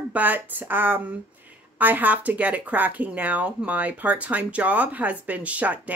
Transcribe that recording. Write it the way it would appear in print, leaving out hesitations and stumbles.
But I have to get it cracking now. My part-time job has been shut